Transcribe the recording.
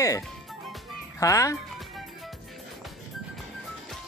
हाँ।